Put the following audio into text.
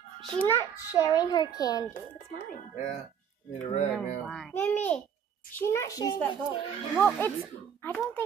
She's not sharing her candy. It's mine. Yeah, need a rag now. Mimi, she's not sharing her candy. Well, it's. I don't think.